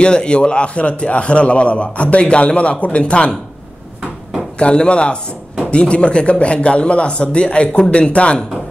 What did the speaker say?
Iyo walaakhirati, aakhira labadaba. Hadday gaalnimadaa ku dhintaan, gaalnimadaas diintii markay ka baxeen, gaalnimadaas haddii ay ku dhintaan.